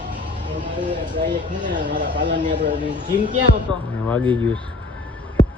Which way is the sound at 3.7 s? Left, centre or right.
Centre.